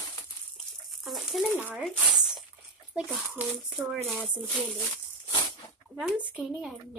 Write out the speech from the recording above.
I went to Menards, like a home store, and I had some candy. I found this candy I've